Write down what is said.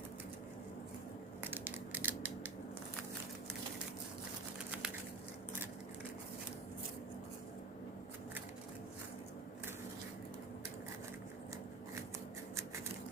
(no speech)